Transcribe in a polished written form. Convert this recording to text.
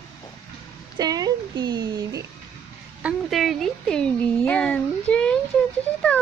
Dirty. Ang dirty, dirty yan.